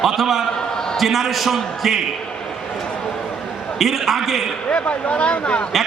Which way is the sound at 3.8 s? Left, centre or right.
Centre.